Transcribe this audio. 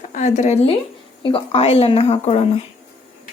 ಅದರಲ್ಲಿ ಈಗ ಆಯಿಲನ್ನು ಹಾಕೊಳ್ಳೋಣ.